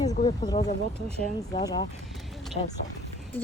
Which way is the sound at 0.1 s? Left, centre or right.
Left.